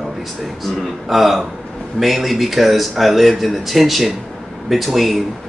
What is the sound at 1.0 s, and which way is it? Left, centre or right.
Speech, centre.